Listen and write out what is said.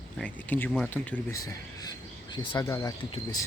Evet, 2. Murat'ın türbesi. Şehzade Alaaddin Türbesi.